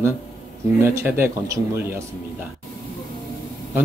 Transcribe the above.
국내 최대 건축물이었습니다.